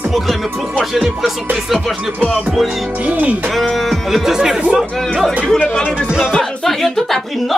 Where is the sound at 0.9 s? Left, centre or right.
Centre.